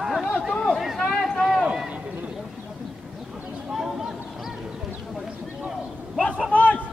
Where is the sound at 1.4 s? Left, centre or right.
Centre.